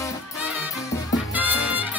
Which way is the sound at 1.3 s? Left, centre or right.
Centre.